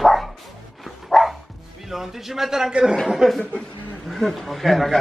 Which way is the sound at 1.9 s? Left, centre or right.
Centre.